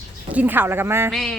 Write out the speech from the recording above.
กินข้าวแล้วก็มา แม่